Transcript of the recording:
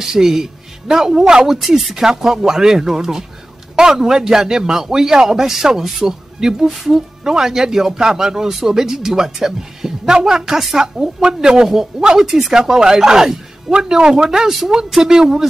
Hwee. Na wo a wotee sika kɔ waree no no, ɔnnoa aduane ma wo, woyɛ a ɔbɛhyɛ wo so, ne bo fu na wanyɛ deɛ ɔpɛ ama no nso, ɔbɛdidi w'atɛm. Na w'ankasa wonne wo ho, wo a wotee sika kɔ ware no, wonne wo ho, nanso wontumi nhunu.